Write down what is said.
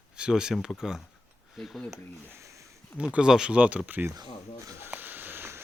Все, всім пока. Та й коли приїде? Ну, казав, що завтра приїде. А, завтра.